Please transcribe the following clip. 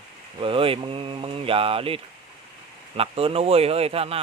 ว่าเฮ้ยมึงอย่ารีด หนักเกินนะเว้ยเฮ้ยถ้าหน้า